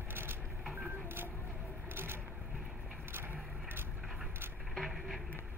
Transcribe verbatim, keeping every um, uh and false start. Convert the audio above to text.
(no speech)